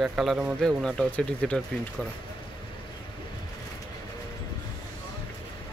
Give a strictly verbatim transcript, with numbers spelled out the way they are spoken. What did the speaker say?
এক কালারের মধ্যে, ওনাটা হচ্ছে ডিজিটাল প্রিন্ট করা।